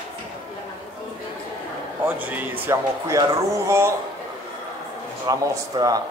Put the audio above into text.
Oggi siamo qui a Ruvo, la mostra